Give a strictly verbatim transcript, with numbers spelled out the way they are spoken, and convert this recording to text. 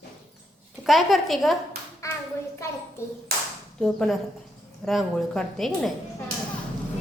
तू काय करते ग? आंघोळ करते. तू पण रांगोळी काढते की नाही?